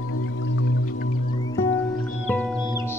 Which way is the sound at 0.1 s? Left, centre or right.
Left.